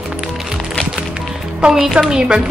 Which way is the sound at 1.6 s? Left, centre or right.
Centre.